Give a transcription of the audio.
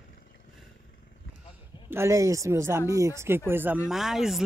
Olha isso, meus amigos, que coisa mais